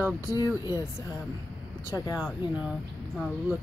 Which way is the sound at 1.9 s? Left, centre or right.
Centre.